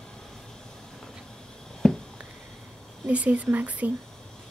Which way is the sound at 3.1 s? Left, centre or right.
Right.